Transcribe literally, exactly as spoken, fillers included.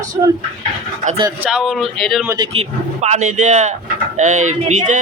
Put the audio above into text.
আচ্ছা, চাউল এটার মধ্যে কি পানি দেয়া এই ভিজে?